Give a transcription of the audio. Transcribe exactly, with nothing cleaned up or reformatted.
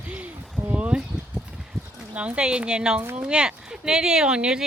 โอ้ย น้องใจเย็นๆน้องเนี่ยในที่ของนิวซี